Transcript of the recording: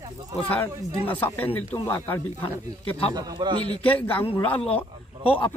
Kosar Dimasa pen nelitum la Karbi aphan kephalo. Neli ke gaonbura lo, ho.